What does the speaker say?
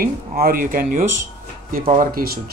Or you can use the power key switch.